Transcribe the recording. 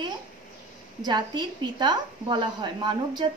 জাতির পিতা বলা হয়। মানব জাতি।